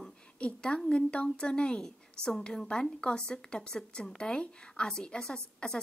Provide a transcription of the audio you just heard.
ဢိၵ်ႇတင်းငိုၼ်းတွင်းၸိူဝ်းၼႆႉ သူင်ႇထိုင်ပၼ်ၵေႃႉသိုၵ်းတပ်ႉသိုၵ်းၸိုင်ႈတႆး RCSS SSA